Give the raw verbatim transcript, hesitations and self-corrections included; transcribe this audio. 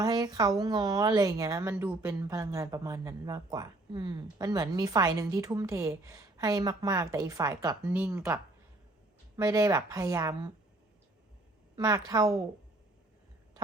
ให้เขาง้ออะไรเงี้ย มันดูเป็นพลังงานประมาณนั้นมากกว่า อืม มันเหมือนมีฝ่ายหนึ่งที่ทุ่มเทให้มาก ๆ แต่อีกฝ่ายกลับนิ่งกลับ ไม่ได้แบบพยายาม มากเท่า